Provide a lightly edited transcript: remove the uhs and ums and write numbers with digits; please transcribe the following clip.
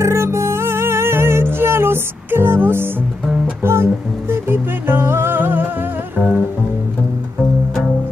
Ya los clavos, ay, de mi penar.